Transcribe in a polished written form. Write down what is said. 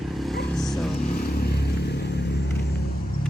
So,